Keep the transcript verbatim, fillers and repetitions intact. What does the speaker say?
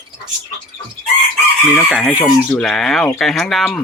มีน้องไก่ให้ชมอยู่แล้ว ไก่หางดำ